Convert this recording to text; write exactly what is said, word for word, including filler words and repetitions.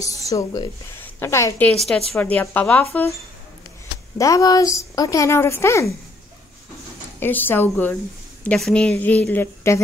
So good. Not I taste test for the Appa waffle. That was a ten out of ten. It's so good. Definitely, definitely.